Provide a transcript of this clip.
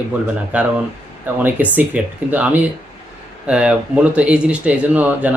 বলবে না, কারণ অনেকে সিক্রেট। কিন্তু আমি মূলত এই জিনিসটা এই জন্য জানা।